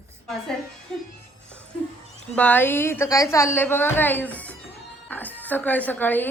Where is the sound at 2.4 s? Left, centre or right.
Centre.